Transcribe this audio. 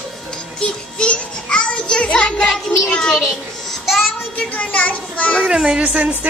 These alligators are not communicating. The alligators are not Look at them, they just sit and stare.